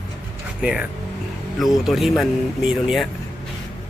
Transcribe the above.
เนี่ย รูตัวที่มันมีตรงเนี้ย